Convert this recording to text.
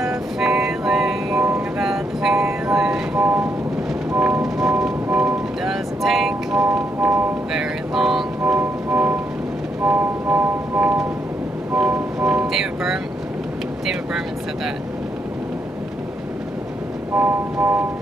Feeling about the feeling. It doesn't take very long. David Berman said that.